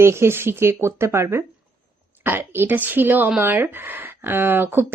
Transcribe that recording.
দেখে শিখে করতে পারবে। আর এটা ছিল আমার খুব।